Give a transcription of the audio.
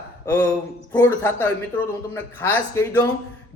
Fraud થતા હોય મિત્રો. તો હું તમને ખાસ કહી દઉં.